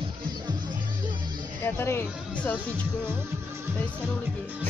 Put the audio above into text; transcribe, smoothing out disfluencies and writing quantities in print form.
Já tady selfiečkuju, tady seru lidi.